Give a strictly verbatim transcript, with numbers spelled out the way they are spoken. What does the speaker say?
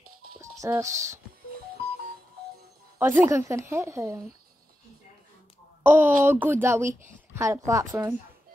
What's this? I think I can hit him. Oh, good that we had a platform.